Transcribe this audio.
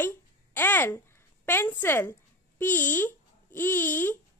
L, pencil. P E.